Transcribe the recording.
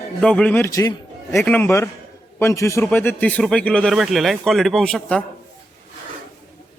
ढोबळी मिरची एक नंबर, 25 रुपये ते 30 रुपये किलो दर भेटलेला आहे. क्वालिटी पाहू शकता.